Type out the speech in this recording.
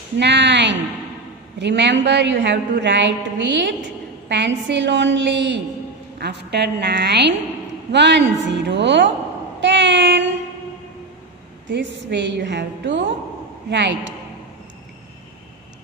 9. Remember, you have to write with pencil only. After 9, 1, 0, 10. This way you have to write.